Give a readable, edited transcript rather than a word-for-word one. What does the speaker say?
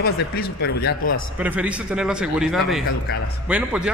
De piso, pero ya todas. Preferiste tener la seguridad de caducadas. Bueno, pues ya.